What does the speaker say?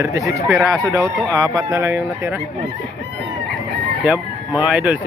36 piraso daw to, apat na lang yung natira. Yan, mga idol.